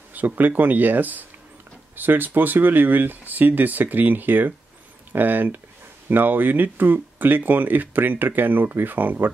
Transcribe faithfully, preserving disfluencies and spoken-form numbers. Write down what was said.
So click on yes. So it's possible you will see this screen here, and now you need to click on if printer cannot be found. But